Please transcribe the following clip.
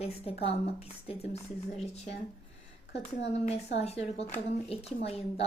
Destek almak istedim sizler için. Katina'nın mesajları bakalım Ekim ayında.